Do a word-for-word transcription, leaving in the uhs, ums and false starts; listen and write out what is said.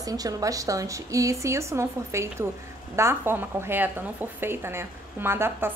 Sentindo bastante. E se isso não for feito da forma correta, não for feita, né, uma adaptação